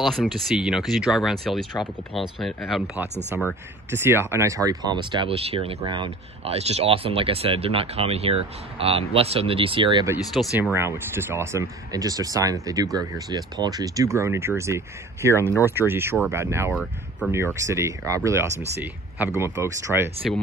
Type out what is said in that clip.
Awesome to see, you know, because you drive around and see all these tropical palms planted out in pots in summer. To see a nice hardy palm established here in the ground, it's just awesome. Like I said, they're not common here, less so in the DC area, but you still see them around, which is just awesome, and just a sign that they do grow here. So yes, palm trees do grow in New Jersey, here on the North Jersey shore, about an hour from New York City. Really awesome to see. Have a good one, folks. Try Sabal.